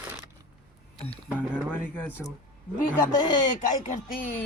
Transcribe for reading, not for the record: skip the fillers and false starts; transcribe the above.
भांगरवाणी काय सवय. बिकात काय करते?